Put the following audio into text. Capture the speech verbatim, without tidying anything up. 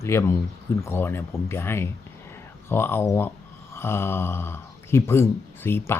เลี่ยมขึ้นคอเนี่ยผมจะให้ เขาเอา ขี้ผึ้งสีปาก